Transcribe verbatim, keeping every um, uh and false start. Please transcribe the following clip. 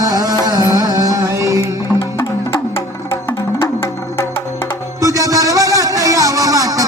तुझ्या दरबारात यावं वाटत.